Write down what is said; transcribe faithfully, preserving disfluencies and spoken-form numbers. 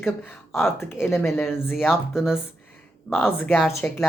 Çıkıp artık elemelerinizi yaptınız. Bazı gerçekler.